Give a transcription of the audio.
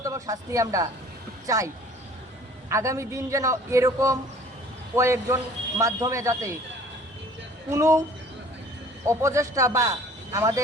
শাস্তি আমরা চাই। আগামী দিন যেন এরকম কয়েকজন মাধ্যমে যাতে কোনো অপচেষ্টা বা আমাদের।